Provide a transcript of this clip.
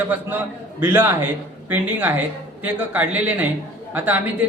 पासून बिलं आहेत, पेंडिंग आहेत, ते काढलेले नाही. आता आम्ही ते.